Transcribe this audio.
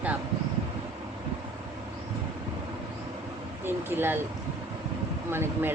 Top. దీనికి ఇలా మనకి మెడ.